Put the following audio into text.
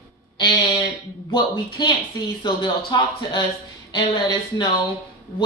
and what we can't see, so they'll talk to us and let us know